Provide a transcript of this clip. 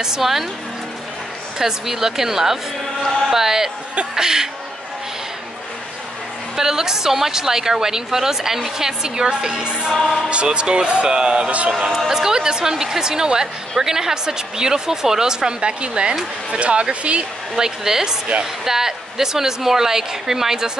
This one, because we look in love, but it looks so much like our wedding photos and we can't see your face. So let's go with this one then. Let's go with this one because you know what? We're gonna have such beautiful photos from Beckylynn Photography like this, that this one is more like reminds us